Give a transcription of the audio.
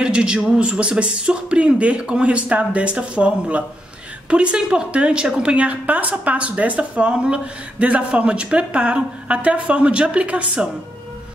Dia de uso, você vai se surpreender com o resultado desta fórmula. Por isso é importante acompanhar passo a passo desta fórmula, desde a forma de preparo até a forma de aplicação.